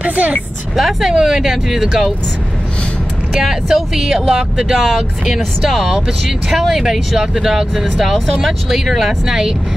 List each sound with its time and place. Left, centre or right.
0.0 s a woman's voice: right
0.7 s speech: centre
3.3 s speech: centre